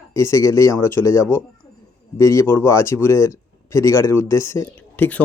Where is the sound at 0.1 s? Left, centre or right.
Centre.